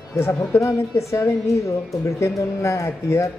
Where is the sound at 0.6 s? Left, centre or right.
Left.